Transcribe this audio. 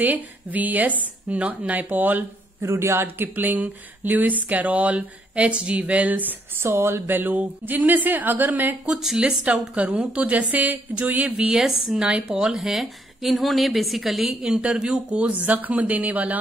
V.S. Naipaul, Rudyard Kipling, Lewis Carroll, H.G. Wells, Saul Bellow. जिनमें से अगर मैं कुछ लिस्ट आउट करूं तो जैसे जो ये VS Naipaul हैं, इन्होंने बेसिकली इंटरव्यू को जख्म देने वाला।